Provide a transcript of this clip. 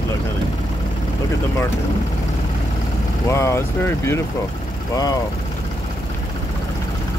Look, honey. Look at the market. Wow, it's very beautiful. Wow.